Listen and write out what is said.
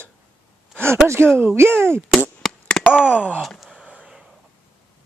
Let's go! Yay! Oh!